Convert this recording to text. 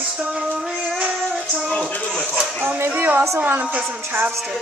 Oh, maybe you also want to put some chopsticks.